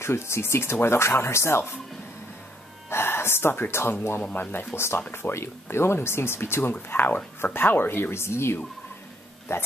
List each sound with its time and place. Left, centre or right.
0.0 s speech: left
2.9 s speech: left
4.2 s speech: left
4.7 s speech: left
6.9 s speech: left